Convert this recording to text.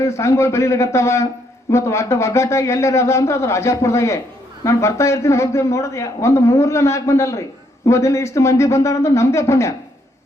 ಸಂಘಗಳು ಬೆಳಿಲಿಕತ್ತಾವ. ಇವತ್ತು ಒಗ್ಗಟ್ಟಾಗಿ ಎಲ್ಲಾರ ಅದ ಅಂದ್ರೆ ಅದು ರಾಜಾಪುರದಾಗೆ. ನಾನು ಬರ್ತಾ ಇರ್ತೀನಿ, ಹೋಗ್ತೀನಿ, ನೋಡೋದು ಒಂದು 3 ಇಲ್ಲ 4 ಮಂದಿ ಅಲ್ರಿ. ಇವತ್ತಿನ ಇಷ್ಟು ಮಂದಿ ಬಂದಾರ ಅಂದ್ರೆ ನಮ್ದೇ ಪುಣ್ಯ.